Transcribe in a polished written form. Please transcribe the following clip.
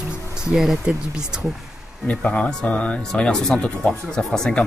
Qui est à la tête du bistrot. Mes parents, ils sont arrivés en 63, ça fera 50